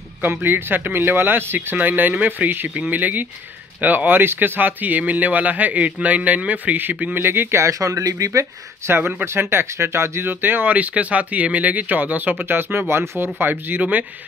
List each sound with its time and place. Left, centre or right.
0.2 s speech: right
7.2 s speech: right
8.3 s speech: right